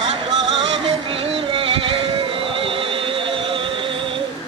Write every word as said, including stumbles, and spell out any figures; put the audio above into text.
কবে মিলে।